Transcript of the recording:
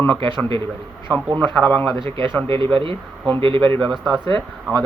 Cash on delivery, সম্পূর্ণ সারা বাংলাদেশে cash on delivery, home ডেলিভারির ব্যবস্থা আছে আমাদের।